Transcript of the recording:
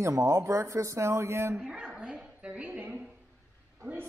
Them all breakfast now again? Apparently, they're eating. At least.